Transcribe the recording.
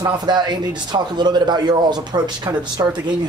And off of that, Andy, just talk a little bit about your all's approach kind of to start the game. You